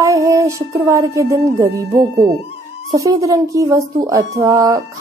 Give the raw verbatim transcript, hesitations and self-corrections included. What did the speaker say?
है, शुक्रवार के दिन गरीबों को सफेद रंग की वस्तु अथवा।